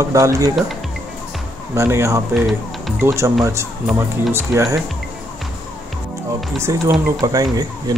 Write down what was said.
डालिएगा। मैंने यहाँ पे 2 चम्मच नमक यूज़ किया है। अब इसे जो हम लोग पकाएंगे ये